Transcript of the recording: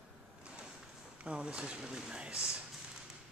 Oh, this is really nice.